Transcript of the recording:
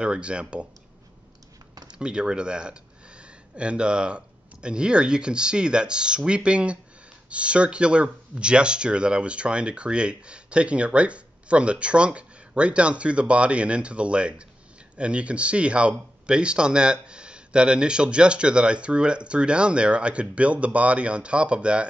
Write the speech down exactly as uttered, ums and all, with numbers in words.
Example. Let me get rid of that. And, uh, and here you can see that sweeping circular gesture that I was trying to create, taking it right from the trunk, right down through the body and into the leg. And you can see how based on that, that initial gesture that I threw, it, threw down there, I could build the body on top of that.